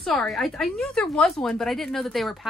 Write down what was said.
Sorry, I knew there was one, but I didn't know that they were